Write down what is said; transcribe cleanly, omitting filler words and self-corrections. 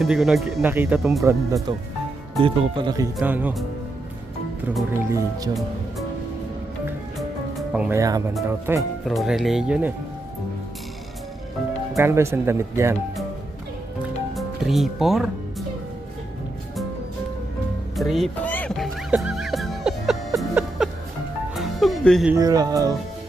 Hindi ko nakita tong brand na to. Dito ko pa nakita, no? True Religion. Pangmayaman daw to eh. True Religion eh. Magkano ba isang damit diyan? 3-4? 3-4. Ang bihira. Oh.